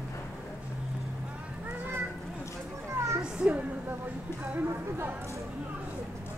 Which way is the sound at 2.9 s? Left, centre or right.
Right.